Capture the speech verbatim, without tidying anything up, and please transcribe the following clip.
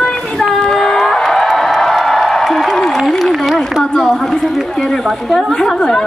입니다. 저기는 예능인데요. 맞아. 자기소개를 마지막으로 할 거예요.